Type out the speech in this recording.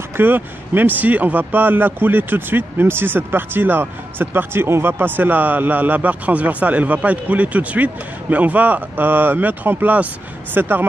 Que même si on va pas la couler tout de suite, même si cette partie-là, cette partie on va passer la barre transversale, elle va pas être coulée tout de suite, mais on va mettre en place cette armature.